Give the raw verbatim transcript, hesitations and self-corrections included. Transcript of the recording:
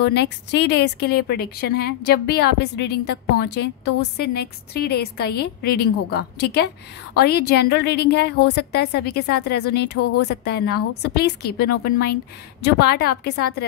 तो next three days के लिए प्रेडिक्शन है। जब भी आप इस रीडिंग तक पहुंचें तो उससे next three days का ये रीडिंग होगा, ठीक है। और ये जनरल रीडिंग है, हो सकता है सभी के साथ रेजोनेट हो, हो सकता है ना हो। So please keep an open mind. जो पार्ट आपके साथ।